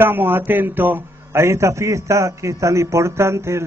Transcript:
Estamos atentos a esta fiesta que es tan importante.